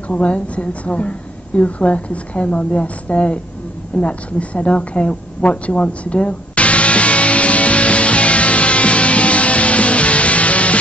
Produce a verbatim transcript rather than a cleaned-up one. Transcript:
Weren't it, until Yeah. youth workers came on the estate and actually said, okay, what do you want to do?